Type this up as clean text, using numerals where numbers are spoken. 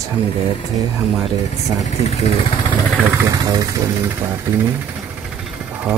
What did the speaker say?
हम गए थे हमारे एक साथी के डॉटर के house warming party में।